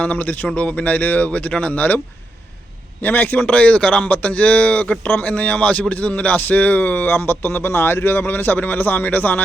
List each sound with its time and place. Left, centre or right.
0.0 s a man's voice: left
3.0 s a man's voice: left